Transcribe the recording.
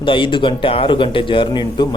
ಒಂದು 5 ಗಂಟೆ 6 ಗಂಟೆ ಜರ್ನಿ ಉಂಟು.